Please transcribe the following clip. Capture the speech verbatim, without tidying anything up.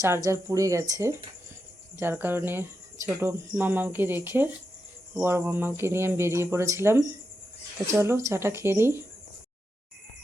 Charger পুড়ে গেছে, যার কারণে ছোট মামাকে রেখে বড় মামাকে নিয়ে আমি বেরিয়ে পড়েছিলাম। তো চলো চাটা খেয়ে নিই।